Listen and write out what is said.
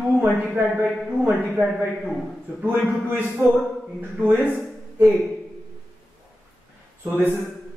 2 multiplied by 2 multiplied by 2. So 2 into 2 is 4 into 2 is 8. So this is